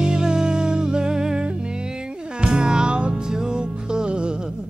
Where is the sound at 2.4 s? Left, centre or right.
Right.